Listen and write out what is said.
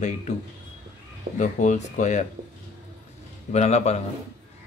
By 2 the whole square. இப்போ நல்லா பாருங்கள்.